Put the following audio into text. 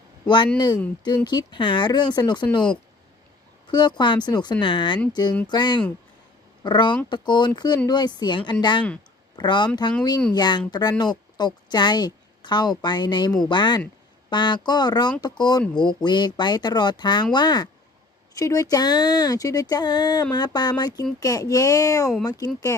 วันหนึ่งจึงคิดหาเรื่องสนุกๆ เพื่อความสนุกสนานจึงแกล้ง ร้องตะโกนขึ้นด้วยเสียงอันดัง พร้อมทั้งวิ่งอย่างตระหนกตกใจเข้าไปในหมู่บ้าน ป่าก็ร้องตะโกนโวกเวกไปตลอดทางว่า ช่วยด้วยจ้า ช่วยด้วยจ้าหมาป่ามากินแกะเยวมากินแกะ